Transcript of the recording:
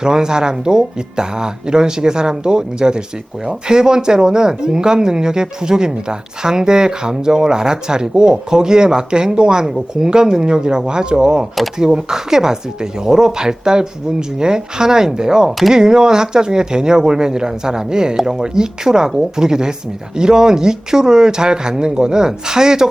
그런 사람도 있다. 이런 식의 사람도 문제가 될 수 있고요. 세 번째로는 공감 능력의 부족입니다. 상대의 감정을 알아차리고 거기에 맞게 행동하는 거 공감 능력이라고 하죠. 어떻게 보면 크게 봤을 때 여러 발달 부분 중에 하나인데요. 되게 유명한 학자 중에 데니얼 골맨이라는 사람이 이런 걸 EQ라고 부르기도 했습니다. 이런 EQ를 잘 갖는 거는 사회적